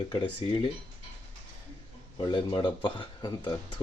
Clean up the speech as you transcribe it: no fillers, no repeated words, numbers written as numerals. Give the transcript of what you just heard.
ಕಡೆ ಸೀಳಿ ಒಳ್ಳೇದು ಮಾಡಪ್ಪ ಅಂತ.